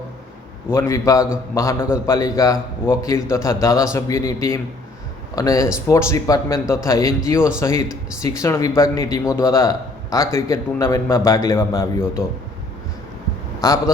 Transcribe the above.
One વિભાગ, મહાનગરપાલિકા, વકીલ તથા ધારાસભ્યની ટીમ અને સ્પોર્ટ્સ ડિપાર્ટમેન્ટ તથા એનજીઓ સહિત શિક્ષણ વિભાગની ટીમો દ્વારા આ ક્રિકેટ ટુર્નામેન્ટમાં ભાગ લેવામાં આવ્યો હતો. આ.